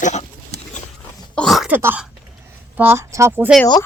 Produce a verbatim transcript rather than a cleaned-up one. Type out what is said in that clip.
어, 됐다. 봐, 자, 보세요.